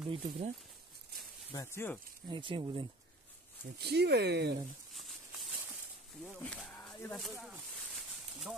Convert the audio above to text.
दुई टुक्रा। बाँच्यो? एकछिन हुँदैन। के भयो?